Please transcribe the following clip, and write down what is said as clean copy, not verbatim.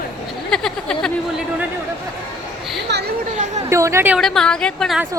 मी बोलले डोनट एवढं. डोनट एवढे महाग आहेत, पण हा.